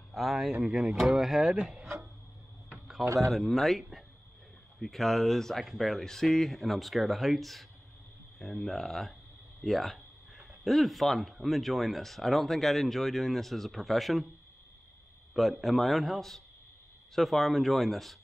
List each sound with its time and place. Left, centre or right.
0.1 s speech: centre
0.5 s speech: centre
3.3 s speech: centre
15.6 s speech: centre